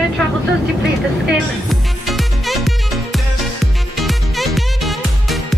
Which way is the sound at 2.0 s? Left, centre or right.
Centre.